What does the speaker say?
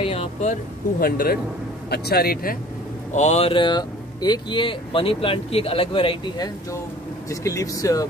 यहाँ पर 200, अच्छा रेट है। और एक ये मनी प्लांट की एक अलग वैरायटी है जो जिसके लीव्स